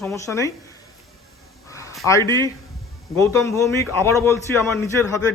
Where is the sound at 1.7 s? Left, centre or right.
Centre.